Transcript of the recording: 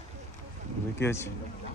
Bikech.